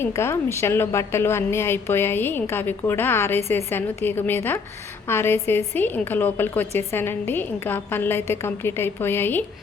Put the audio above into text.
ఇంకా మిషన్లో బట్టలు అన్నీ అయిపోయాయి. ఇంకా అవి కూడా ఆరేసేసాను, తీగ మీద ఆరేసేసి ఇంకా లోపలికి వచ్చేసానండి. ఇంకా పనులు అయితే కంప్లీట్ అయిపోయాయి.